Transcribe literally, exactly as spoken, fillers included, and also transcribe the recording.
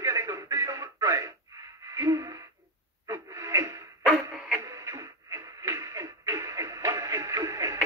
Beginning to feel the strain. In, two, and one, and two, and three, and three, and one, and two, and.